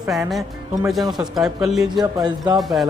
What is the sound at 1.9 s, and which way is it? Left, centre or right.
Speech, centre.